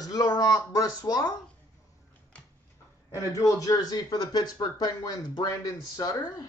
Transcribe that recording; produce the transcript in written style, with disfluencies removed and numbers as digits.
Laurent Brossoit. And a dual jersey for the Pittsburgh Penguins, Brandon Sutter.